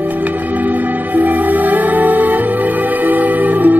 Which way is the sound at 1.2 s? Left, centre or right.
Right.